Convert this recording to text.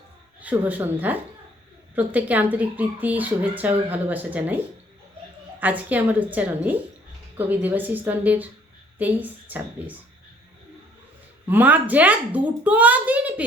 শুভ সন্ধ্যা। প্রত্যেককে আন্তরিক প্রীতি, শুভেচ্ছা ও ভালোবাসা জানাই। আজকে আমার উচ্চারণে কবি দেবাশিস দণ্ডের 23-26। মাঝে দুটো দিন।